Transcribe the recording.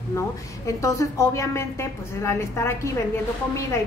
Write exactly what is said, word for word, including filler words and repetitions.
¿No? Entonces, obviamente, pues al estar aquí vendiendo comida y